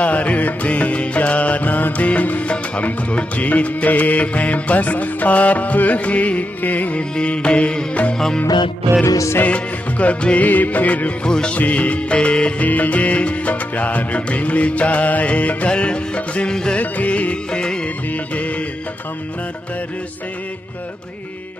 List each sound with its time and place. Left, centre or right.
0.0 s music: left
9.0 s music: left
9.4 s music: left
11.2 s music: centre
11.5 s music: left
12.6 s music: left; by 16.8 s centre
16.8 s music: left